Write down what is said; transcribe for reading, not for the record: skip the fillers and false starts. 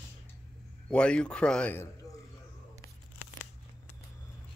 Why you crying?